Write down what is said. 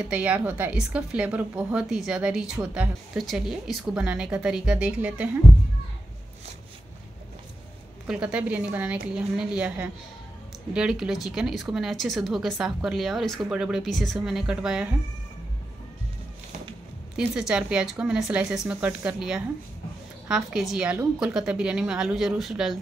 तैयार होता है। इसका फ्लेवर बहुत ही ज़्यादा रिच होता है। तो चलिए इसको बनाने का तरीका देख लेते हैं। कोलकाता बिरयानी बनाने के लिए हमने लिया है 1.5 किलो चिकन। इसको मैंने अच्छे से धो के साफ़ कर लिया और इसको बड़े बड़े पीसेस में मैंने कटवाया है। 3 से 4 प्याज को मैंने स्लाइसेस में कट कर लिया है। ½ kg आलू, कोलकाता बिरयानी में आलू ज़रूर से।